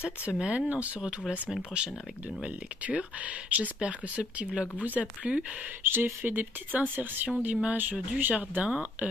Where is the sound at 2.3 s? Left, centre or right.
Right.